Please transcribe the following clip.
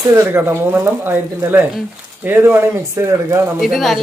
ചെയ്തെടുക്കാം കേട്ടോ. മൂന്നെണ്ണം 1000-ന്റെ അല്ലേ? ഏത് വേണമെങ്കിൽ മിക്സ് ചെയ്തെടുക്കാം നമുക്ക്. ഇത്.